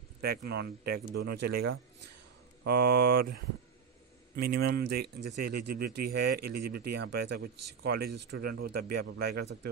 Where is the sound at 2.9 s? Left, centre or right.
Right.